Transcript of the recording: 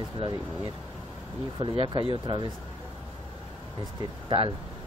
Es Vladimir. Híjole, ya cayó otra vez este tal.